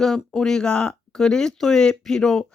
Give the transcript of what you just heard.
우리가 그리스도의 피로